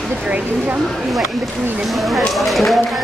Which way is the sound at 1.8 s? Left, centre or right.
Centre.